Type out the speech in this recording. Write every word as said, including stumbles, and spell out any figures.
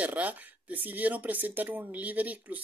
Decidieron presentar un livery exclusivo.